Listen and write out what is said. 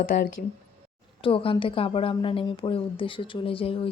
আর কি। তো ওখান থেকে আবার আমরা নেমে পড়ে উদ্দেশ্যে চলে যাই ওই।